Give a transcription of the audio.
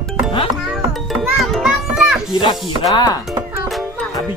Hah? Ngambang lah. Kira-kira. Ngambang. Habis.